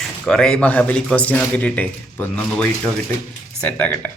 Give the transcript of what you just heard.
കുറേ മഹാബലി കോസ്റ്റ്യൂം ഒക്കെ ഇട്ടിട്ടേ ഇപ്പൊ ഒന്നൊന്ന് പോയി ഇട്ട് നോക്കിയിട്ട് സെറ്റാക്കട്ടെ.